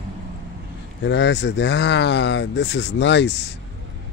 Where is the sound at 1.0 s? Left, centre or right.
Left.